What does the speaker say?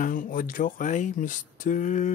Ng audio kay Mr.